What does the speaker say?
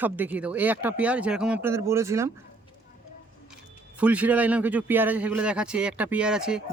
সব দেখিয়ে দেবো। এই একটা পেয়ার, যেরকম আপনাদের বলেছিলাম ফুল শিরা লাইনাম কিছু পেয়ার আছে, সেগুলো দেখাচ্ছি। এই একটা পেয়ার আছে।